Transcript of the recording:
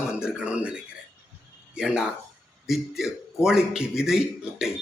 வந்திருக்கணும்னு நினைக்கிறேன். ஏன்னா கோழிக்கு விதை முட்டை.